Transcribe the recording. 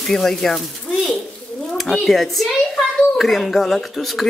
Купила я опять крем Галактус.